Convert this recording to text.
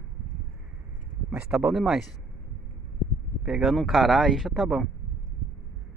Mas tá bom demais. Pegando um cará aí já tá bom.